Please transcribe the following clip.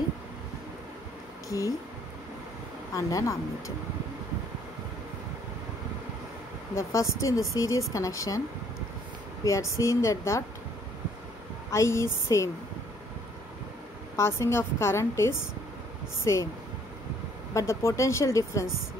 key and an ammeter. The first, in the series connection, we are seeing that I is same, passing of current is same, but the potential difference.